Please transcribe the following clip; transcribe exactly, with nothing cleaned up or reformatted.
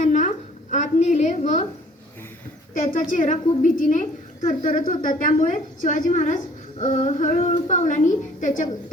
त्यांना आत नेले व त्याचा चेहरा खूप भीतीने थरथरत होता. त्यामुळे शिवाजी महाराज हळूहळू पावलांनी त्याच्या.